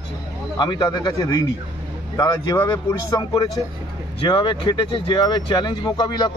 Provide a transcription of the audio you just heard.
আমি তাদের কাছে ঋণী। তারা যেভাবে পরিশ্রম করেছে, যেভাবে খেটেছে, যেভাবে চ্যালেঞ্জ মোকাবিলা।